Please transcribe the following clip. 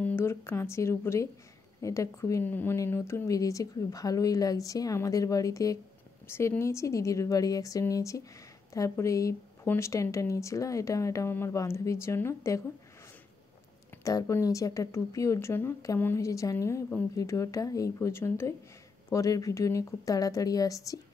সুন্দর কাঁচের উপরে, এটা খুবই মানে নতুন বেরিয়েছে, খুবই ভালোই লাগছে। আমাদের বাড়িতে এক সেট নিয়েছি, দিদির বাড়ি এক সেট নিয়েছি। তারপরে এই ফোন স্ট্যান্ডটা নিয়েছিলাম, এটা আমার বান্ধবীর জন্য, দেখো। তারপর নিয়েছি একটা টুপি ওর জন্য। কেমন হয়েছে জানিও। এবং ভিডিওটা এই পর্যন্তই, পরের ভিডিও নিয়ে খুব তাড়াতাড়ি আসছি।